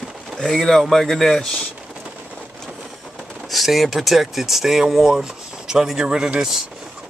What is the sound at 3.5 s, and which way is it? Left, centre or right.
Speech, centre.